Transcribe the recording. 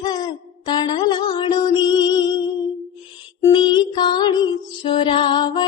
തണലാണു നീ, നീ കാണിച്ചൊരാ.